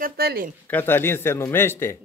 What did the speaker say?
Cătălin. Cătălin se numește?